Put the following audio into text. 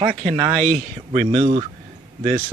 How can I remove this